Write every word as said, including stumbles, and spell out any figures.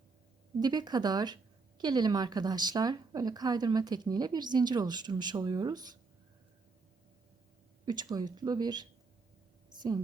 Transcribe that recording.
Dibe kadar gelelim arkadaşlar. Böyle kaydırma tekniğiyle bir zincir oluşturmuş oluyoruz. Üç boyutlu bir zincir.